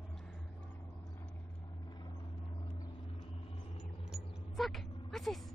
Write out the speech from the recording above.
Zack, what's this?